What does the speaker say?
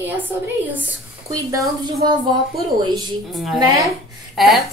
E é sobre isso. Cuidando de vovó por hoje, né? É.